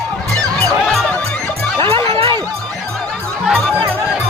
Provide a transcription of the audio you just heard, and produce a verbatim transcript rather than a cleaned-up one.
ยังไงยังไง